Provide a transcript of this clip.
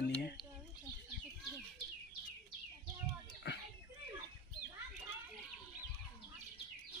নিয়ে।